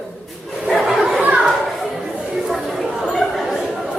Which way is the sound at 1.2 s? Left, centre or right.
Right.